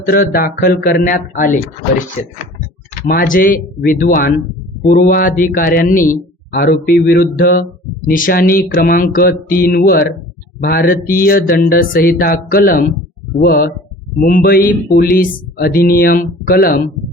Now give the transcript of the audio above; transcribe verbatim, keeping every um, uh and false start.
दाखल करण्यात आले. परिच्छेद. माझे विद्वान पूर्वाधिकाऱ्यांनी आरोपीविरुद्ध निशाणी क्रमांक तीनवर भारतीय दंडसंहिता कलम व मुंबई पोलीस अधिनियम कलम.